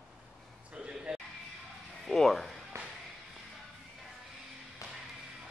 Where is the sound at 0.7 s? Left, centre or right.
Centre.